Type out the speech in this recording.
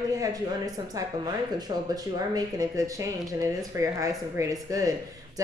Had you under some type of mind control, but you are making a good change, and it is for your highest and greatest good.